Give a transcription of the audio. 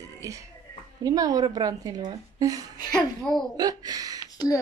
Moenie my hare brand nie, Loan. Wol.